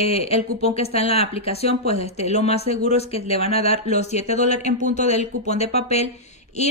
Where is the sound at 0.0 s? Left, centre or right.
Centre.